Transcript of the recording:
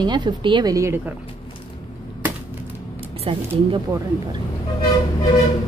50-யே வெளியே எடுக்கிறோம். சரி, எங்கே போடுறேன்னு பாருங்க.